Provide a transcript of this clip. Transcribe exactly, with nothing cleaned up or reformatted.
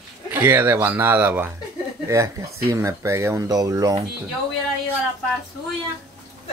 Qué devanada va. Es que sí me pegué un doblón. Si yo hubiera ido a la par suya.